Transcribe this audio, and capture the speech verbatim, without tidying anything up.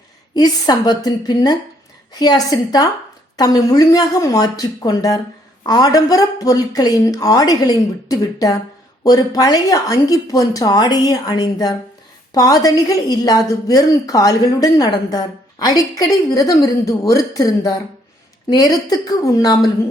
இச்சம்பவத்தின் பின்னர் ஹியாசிந்தா தம்மை முழுமையாக மாற்றிக்கொண்டார். ஆடம்பர பொருட்களையும் ஆடைகளையும் விட்டுவிட்டார். ஒரு பழைய அங்கி போன்ற ஆடையை அணிந்தார். பாதணிகள் இல்லாது வெறும் கால்களுடன் நடந்தார். அடிக்கடி விரதம் இருந்து ஒருத்திருந்தார். நேரத்துக்கு உண்ணாமலும்.